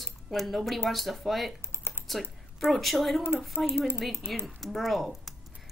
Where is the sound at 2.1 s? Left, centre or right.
Centre.